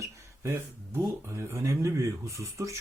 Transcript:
Ve bu önemli bir husustur.